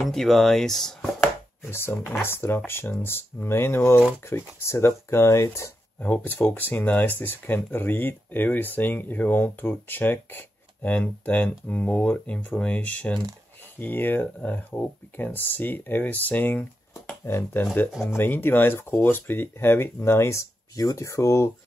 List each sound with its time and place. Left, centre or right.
0.0 s speech: centre
1.6 s speech: left
2.0 s speech: centre
2.2 s speech: left
5.9 s speech: left
17.2 s speech: left